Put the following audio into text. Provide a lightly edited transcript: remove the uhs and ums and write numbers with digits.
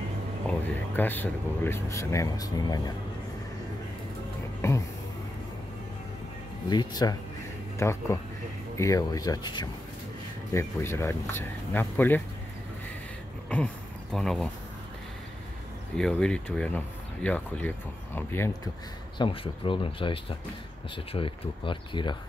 Ovdje je kasa, dogovorili smo se, nema snimanja lica, tako, i evo izaći ćemo lijepo iz radnice napolje. Ponovo. I evo vidite u jednom jako lijepom ambijentu, samo što je problem zaista da se čovjek tu parkira.